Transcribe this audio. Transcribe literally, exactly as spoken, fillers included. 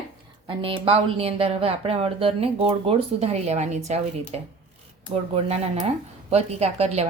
અને બાઉલની અંદર હવે આપણે હળદરને ગોળ ગોળ સુધારી લેવાની છે. આવી રીતે ગોળ ગોળ નાના નાના બતીકા કરી લેવા.